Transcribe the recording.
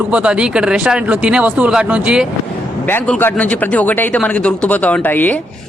దొరికిపోతుంది. ఇక్కడ రెస్టారెంట్లో తినే వస్తువుల కాటి నుంచి, బ్యాంకుల కాటి నుంచి ప్రతి ఒక్కటి అయితే మనకి దొరుకుతూ ఉంటాయి.